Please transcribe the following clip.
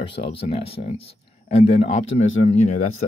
Ourselves in that sense. And then optimism, you know, that's